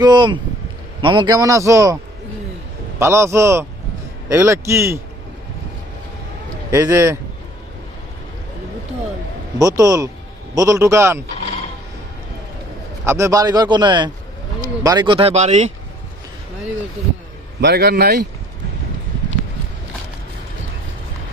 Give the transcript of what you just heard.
আলাইকুম মামু, কেমন আছো? ভালো আছো? এগুলা কি? এই যে বোতল, বোতল দোকান। আপনার বাড়ি ঘর কোনে? বাড়ি কোথায়? বাড়ি ঘর নাই?